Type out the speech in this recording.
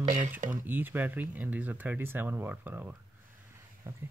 mAh on each battery, and these are 37 watt per hour. Okay.